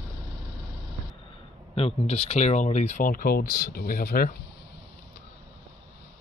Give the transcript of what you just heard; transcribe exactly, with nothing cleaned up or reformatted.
Now we can just clear all of these fault codes that we have here.